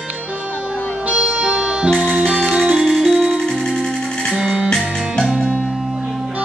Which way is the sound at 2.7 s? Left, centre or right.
Centre.